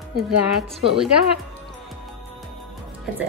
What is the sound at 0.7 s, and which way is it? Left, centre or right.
Speech, centre.